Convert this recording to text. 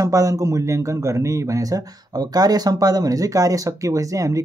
सम्पादनको मूल्याङ्कन गर्ने भनेको छ। अब कार्य सम्पादन भने चाहिँ कार्य सकिएपछि चाहिँ हामीले।